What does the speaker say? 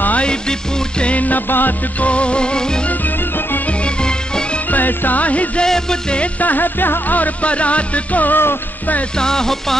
आई भी पूछे न बात को। पैसा ही जेब देता है ब्याह और बारात को, पैसा हो।